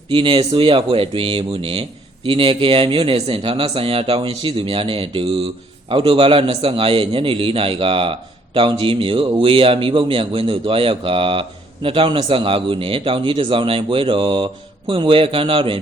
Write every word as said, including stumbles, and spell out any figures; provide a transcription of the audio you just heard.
ပြည်နယ်အစိုးရအဖွဲ့အတွင်းရေးမှူးနှင့်ပြည်နယ်ခရိုင်မြို့နယ်ဆင့်ဌာနဆိုင်ရာတာဝန်ရှိသူများနှင့်အတူအောက်တိုဘာလနှစ်ဆယ့်ငါးရက်ညနေလေးနာရီကတောင်ကြီးမြို့အဝေးယာမီးပုံးပျံကွင်းသို့သွားရောက်ကာနှစ်ထောင့်နှစ်ဆယ့်ငါးခုနှစ်တောင်ကြီးတန်ဆောင်တိုင်ပွဲတော်ဖွင့်ပွဲအခမ်းအနားတွင်။